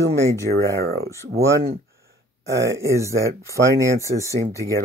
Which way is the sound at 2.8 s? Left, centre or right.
Centre.